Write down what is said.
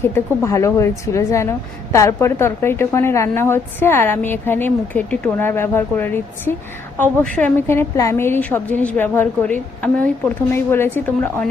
খেতে খুব ভালো হয়েছিল জানো। তারপরে তরকারিটা ওখানে রান্না হচ্ছে, আর আমি এখানে মুখে একটি টোনার ব্যবহার করে নিচ্ছি। অবশ্যই আমি এখানে প্লামেরই সব জিনিস ব্যবহার করি। আমি ওই প্রথমেই বলেছি তোমরা অনেক।